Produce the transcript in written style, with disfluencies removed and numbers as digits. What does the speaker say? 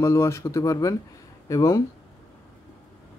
Wash করতে পারবেন এবং।